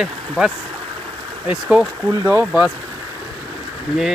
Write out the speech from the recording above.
बस इसको कूल दो बस। ये।